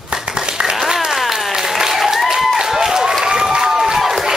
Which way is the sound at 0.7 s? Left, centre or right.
Centre.